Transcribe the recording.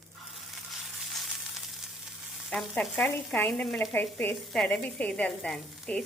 நாம் தக்காளி காய்ந்த மிளகாய் பேஸ்ட் தடவி செய்தால்தான்.